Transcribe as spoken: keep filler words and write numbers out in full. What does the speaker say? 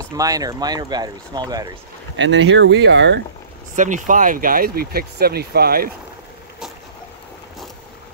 Minor, minor batteries, small batteries. And then here we are, seventy-five, guys. We picked seventy-five.